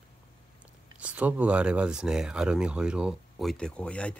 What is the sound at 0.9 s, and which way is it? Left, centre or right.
Speech, centre.